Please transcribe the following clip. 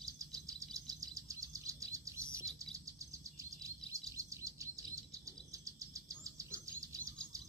(no speech)